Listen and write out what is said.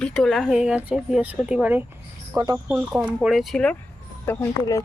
তোলা হয়ে গেছে। বৃহস্পতিবারে কত ফুল কম পড়েছিল তখন তুলে।